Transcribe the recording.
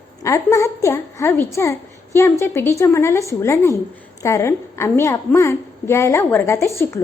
आत्महत्या हा विचार ही आमच्या पिढीच्या मनाला शिवला नाही, कारण आम्ही अपमान गिळायला वर्गातच शिकलो.